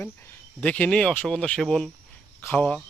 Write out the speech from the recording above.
দেখে নিয়ে অশ্বগন্ধা সেবন, খাওয়া।